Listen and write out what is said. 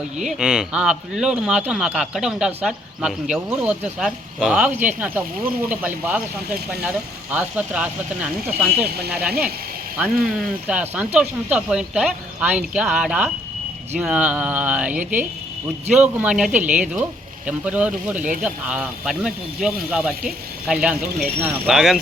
పోయి ఆ పిల్లోడు మాత్రం మాకు అక్కడే ఉండాలి సార్, మాకు ఇంకెవ్వరు వద్దు సార్, బాగా చేసినారు సార్. ఊరు కూడా భలే బాగా సంతోషపడినారు, ఆసుపత్రిని అంత సంతోషపడినారు అని అంత సంతోషంతో పోయింటే ఆయనకి ఆడ ఇది ఉద్యోగం అనేది లేదు, టెంపరీ కూడా లేదు, పర్మనెంట్ ఉద్యోగం కాబట్టి కళ్యాణ్ దుర్గం వేసినాను. నాగన్.